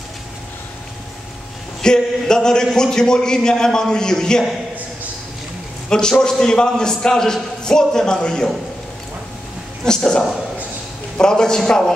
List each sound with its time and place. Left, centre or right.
1.8 s a man's voice: centre
5.9 s a man's voice: centre
9.8 s a man's voice: centre